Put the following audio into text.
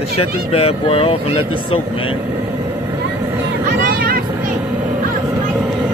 Shut this bad boy off and let this soak, man.